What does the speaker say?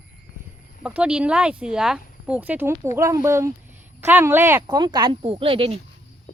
บักทั่วดินไล่เสือ ปลูกใส่ถุงปลูกล่องเบิง ข้างแรกของการปลูกเลยเด้นี่